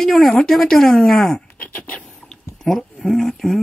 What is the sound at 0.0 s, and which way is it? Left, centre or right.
Speech, centre.